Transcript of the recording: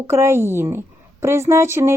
України, призначений.